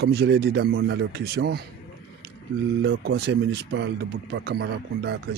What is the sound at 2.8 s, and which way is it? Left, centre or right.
Speech, right.